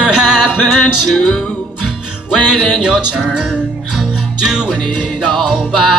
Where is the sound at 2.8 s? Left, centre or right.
Centre.